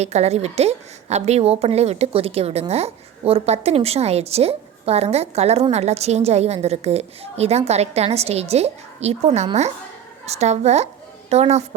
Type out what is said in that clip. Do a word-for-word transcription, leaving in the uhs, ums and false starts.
கிளறி விட்டு அப்படியே ஓப்பன்லேயே விட்டு கொதிக்க விடுங்க. ஒரு பத்து நிமிஷம் ஆயிடுச்சு. பாருங்கள், கலரும் நல்லா சேஞ்ச் ஆகி வந்திருக்கு. இதுதான் கரெக்டான ஸ்டேஜு. இப்போது நம்ம ஸ்டவ்வை டேர்ன் ஆஃப்.